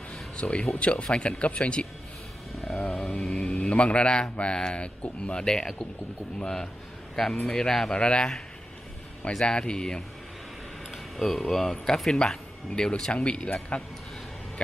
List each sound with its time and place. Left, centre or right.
0.1 s a sound: centre
0.7 s a man's voice: left
2.5 s a sound: centre
3.0 s mantra: centre
3.4 s a man's voice: left
10.9 s a man's voice: centre; by 13.8 s left